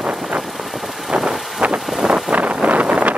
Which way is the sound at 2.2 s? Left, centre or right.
Right.